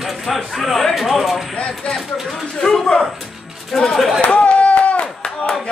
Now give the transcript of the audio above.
That's tough shit on, bro. Dance Dance Revolution. Super!